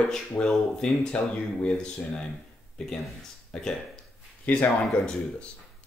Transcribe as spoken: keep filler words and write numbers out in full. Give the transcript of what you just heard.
Which will then tell you where the surname begins. Okay, here's how I'm going to do this.